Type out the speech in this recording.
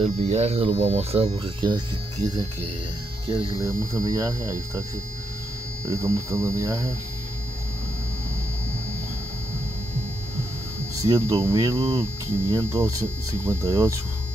El millaje se lo voy a mostrar porque quienes dicen que quieren que le muestre el millaje, ahí está, aquí. Ahí está mostrando el millaje. 101.558.